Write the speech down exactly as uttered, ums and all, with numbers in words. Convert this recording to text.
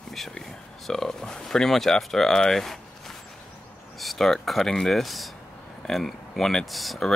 Let me show you. So pretty much after I start cutting this, and when it's already